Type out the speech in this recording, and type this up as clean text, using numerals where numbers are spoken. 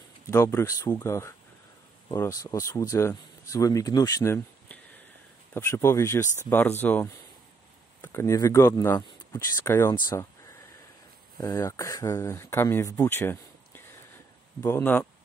dobrych sługach oraz o słudze złym i gnuśnym. Ta przypowieść jest bardzo taka niewygodna, uciskająca, jak kamień w bucie, bo ona